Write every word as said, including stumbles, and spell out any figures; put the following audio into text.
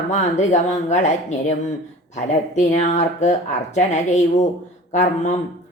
മാന്ത്രികമംഗളജ്ഞരും ഫലത്തിനാർക്ക് അർച്ചന ചെയ്വു. കർമ്മം.